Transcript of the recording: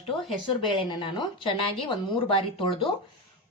ಹೆಸರು ಬೇಳೆನ ನಾನು ಚೆನ್ನಾಗಿ ಒಂದು 3 ಬಾರಿ ತೊಳೆದು.